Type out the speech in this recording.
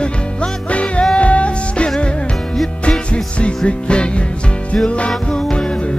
Like B.F. Skinner, you teach me secret games till I'm the winner.